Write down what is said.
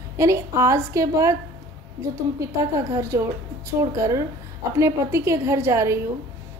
यानी आज के बाद जो तुम पिता का घर छोड़कर अपने पति के घर जा रही हो।